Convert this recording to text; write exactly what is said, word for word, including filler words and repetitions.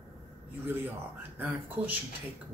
You really are. Now, of course, you take